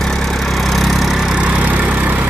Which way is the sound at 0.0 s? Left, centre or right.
Centre.